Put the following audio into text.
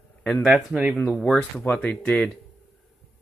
And that's not even the worst of what they did.